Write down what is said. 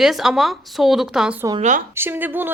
Ama soğuduktan sonra. Şimdi bunu